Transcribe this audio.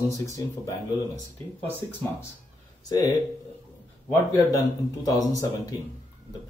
2016 for Bangalore University for 6 marks. Say what we have done in 2017, the